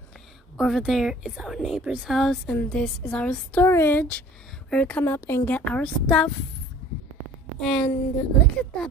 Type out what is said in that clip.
Over there is our neighbor's house, and this is our storage where we come up and get our stuff. And look at that.